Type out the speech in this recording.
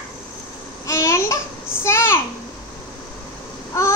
and sand.